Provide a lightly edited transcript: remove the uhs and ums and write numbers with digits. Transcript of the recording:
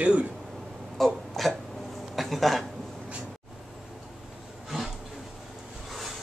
Dude. Oh.